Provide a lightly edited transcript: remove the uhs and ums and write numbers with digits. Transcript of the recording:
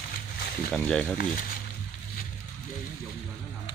Trên cành dây hết gì.